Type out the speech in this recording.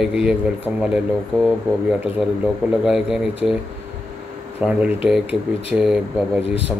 गई है। Welcome वाले लोगो, बॉबी ऑटोज वाले लोगो लगाए गए नीचे। फ्रंट वाली टैग के पीछे बाबा जी।